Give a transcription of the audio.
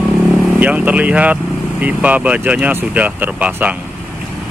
Yang terlihat pipa bajanya sudah terpasang.